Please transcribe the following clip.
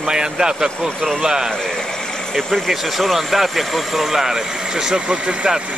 Mai andato a controllare? E perché se sono andati a controllare, se sono accontentati.